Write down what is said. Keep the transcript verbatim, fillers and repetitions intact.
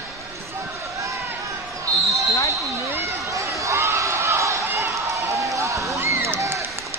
You're distracting me. Nobody wants to listen to him.